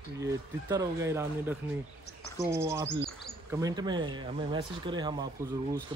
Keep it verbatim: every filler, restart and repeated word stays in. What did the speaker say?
ये तितर हो गया ईरानी डखनी, तो आप कमेंट में हमें मैसेज करें, हम आपको ज़रूर उसके।